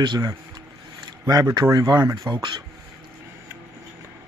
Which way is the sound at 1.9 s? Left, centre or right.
Right.